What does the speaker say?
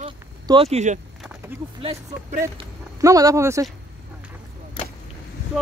Tô aqui já. Liga o flash, sou preto. Não, mas dá pra ver vocês.